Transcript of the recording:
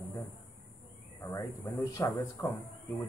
Them. All right? When those chariots come, they will